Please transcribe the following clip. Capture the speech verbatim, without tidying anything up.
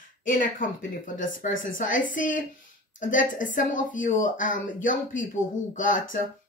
In a company for this person. So I see that some of you um, young people who got